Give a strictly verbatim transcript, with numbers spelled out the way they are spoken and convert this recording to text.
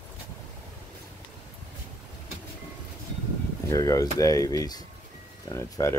Here goes Dave. He's gonna try to